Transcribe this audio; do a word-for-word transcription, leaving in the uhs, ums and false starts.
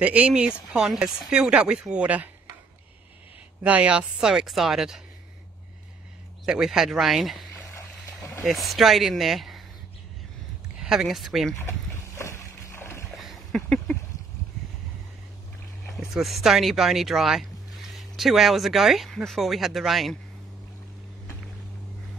The emu's pond has filled up with water. They are so excited that we've had rain. They're straight in there having a swim. This was stony bony dry two hours ago before we had the rain.